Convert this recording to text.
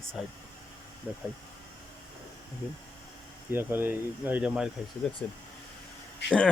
Side দেখাই, দেখেন কি আকারে এই গাড়িটা মার খাইছে, দেখছেন।